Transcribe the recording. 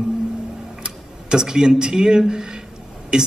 Das Klientel ist